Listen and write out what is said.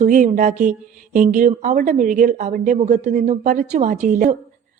അസൂയയുണ്ടാക്കി. എങ്കിലും അവളുടെ മിഴികൾ അവന്റെ മുഖത്തു നിന്നും പറിച്ചു മാറ്റിയില്ല.